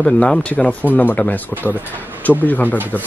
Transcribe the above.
হবে, নাম, ঠিকানা, ফোন নাম্বারটা মেসেজ করতে হবে 24 ঘন্টার ভিতর।